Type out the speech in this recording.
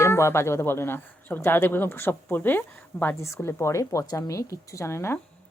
এরকম বাজে কথা বলে না। সব যারা দেখবে সব বলবে বাজে স্কুলে পড়ে, পচা মেয়ে, কিচ্ছু জানে না।